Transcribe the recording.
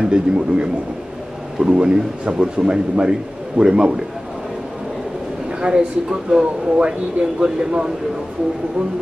Anndeeji muɗum e muɗum. Ko ɗum woni sabu suumayee hindu mari ɓure mawɗe. Haray si goɗɗo o waɗii ɗen golle mawnuɗe ɗon fow, ko honɗum?